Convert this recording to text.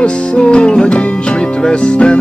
Szól, hogy nincs mit vesztenem.